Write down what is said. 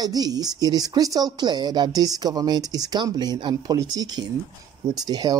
By this, it is crystal clear that this government is gambling and politicking with the health.